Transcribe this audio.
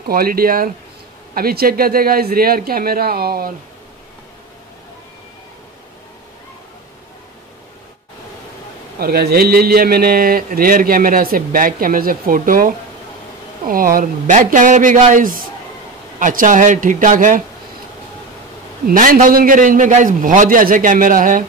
Quality यार। अभी check करते हैं guys rear camera और गाइस ये ले लिया मैंने रियर कैमरा से बैक कैमरा से फ़ोटो। और बैक कैमरा भी गाइस अच्छा है, ठीक ठाक है। 9000 के रेंज में गाइस बहुत ही अच्छा कैमरा है।